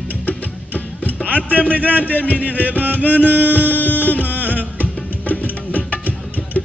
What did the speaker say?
Ate migrante mini he baba nama.